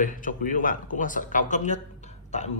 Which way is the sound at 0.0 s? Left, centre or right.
Left.